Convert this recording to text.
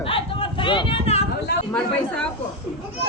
મારા પૈસા આપો.